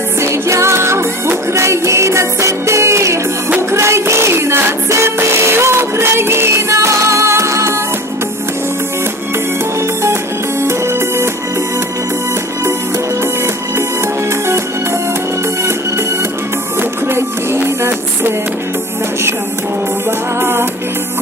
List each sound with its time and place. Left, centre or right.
0.2 s music: right
10.6 s music: right
17.1 s music: right
20.1 s music: right